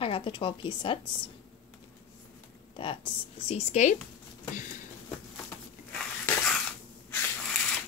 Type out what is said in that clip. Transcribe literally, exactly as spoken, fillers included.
I got the twelve piece sets. That's Seascape.